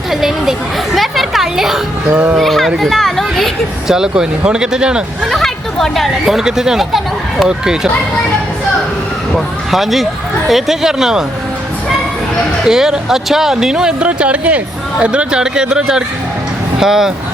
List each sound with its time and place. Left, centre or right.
0.1 s a woman's voice: centre
2.0 s a child's voice: right
2.4 s speech: centre
3.9 s speech: centre
5.3 s speech: centre
9.3 s speech: centre
12.6 s speech: centre